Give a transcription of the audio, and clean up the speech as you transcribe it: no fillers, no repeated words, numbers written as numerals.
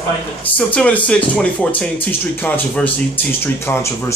September the 6th, 2014, T Street Controversy, T Street Controversy.